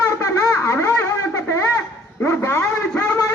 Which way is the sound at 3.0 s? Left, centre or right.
Left.